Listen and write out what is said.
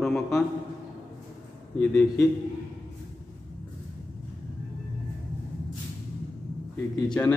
मकान। ये देखिए, ये किचन।